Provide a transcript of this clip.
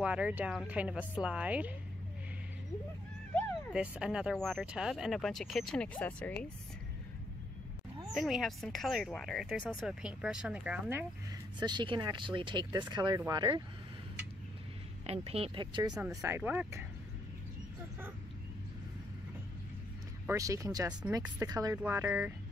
Water down kind of a slide. This another water tub and a bunch of kitchen accessories. Then we have some colored water. There's also a paintbrush on the ground there, so she can actually take this colored water and paint pictures on the sidewalk. Or she can just mix the colored water.